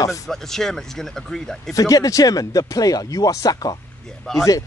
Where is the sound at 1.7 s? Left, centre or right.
Left.